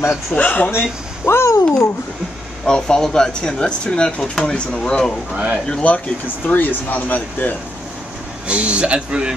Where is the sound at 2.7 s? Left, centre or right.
Centre.